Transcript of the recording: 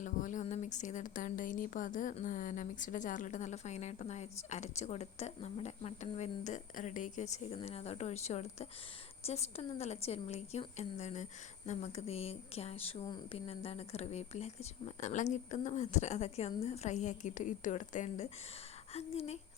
നല്ലപോലെ ഒന്ന് മിക്സ് ചെയ്തെടുത്താണ്ട് ഇനിയിപ്പോൾ അത് മിക്സിയുടെ ജാറിലിട്ട് നല്ല ഫൈനായിട്ടൊന്ന് അരച്ച് കൊടുത്ത് നമ്മുടെ മട്ടൺ വെന്ത് റെഡിയാക്കി വെച്ചേക്കുന്നതിനകത്തോട്ട് ഒഴിച്ച് കൊടുത്ത് ജസ്റ്റ് ഒന്ന് തിളച്ച് വരുമ്പോഴേക്കും എന്താണ് നമുക്കിത് ഈ ക്യാഷുവും പിന്നെന്താണ് കറിവേപ്പിലയൊക്കെ ചുമ്മാ നമ്മളങ്ങ് ഇട്ടെന്ന് മാത്രം അതൊക്കെ ഒന്ന് ഫ്രൈ ആക്കിയിട്ട് ഇട്ട് കൊടുത്തിട്ടുണ്ട്. അങ്ങനെ.